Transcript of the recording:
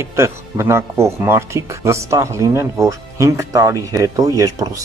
Այդտեղ բնակվող մարդիկ վստահ լինեն, որ 5 տարի հետո, երբ